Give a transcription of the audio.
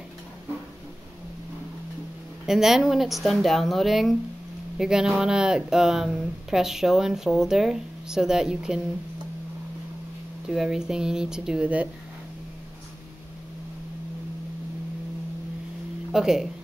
And then when it's done downloading, you're going to want to press show in folder so that you can do everything you need to do with it. Okay.